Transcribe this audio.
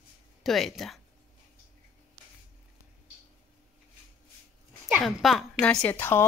对的，很棒。那写头。